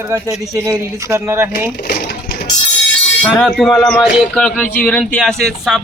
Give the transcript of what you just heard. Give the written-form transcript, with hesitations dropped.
निसर्गाच्या दिशेने रिलीज करणार आहे. तर तुम्हाला माझी एक कळकळीची विनंती असेल, साप.